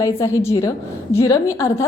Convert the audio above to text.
घालायचं आहे जिरं. जिरं मी अर्धा